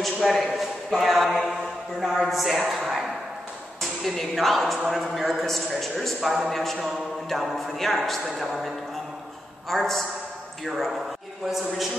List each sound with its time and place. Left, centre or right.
0.0 s a sound: centre
0.6 s mantra: centre
2.7 s a man's voice: centre